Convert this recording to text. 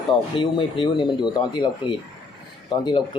ตอกพลิ้วไม่พลิ้วนี่มันอยู่ตอนที่เรากรีด ตอนที่เรา